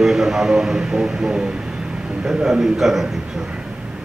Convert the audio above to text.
400 కోట్లు ఉంటే దాన్ని ఇంకా తగ్గించారు.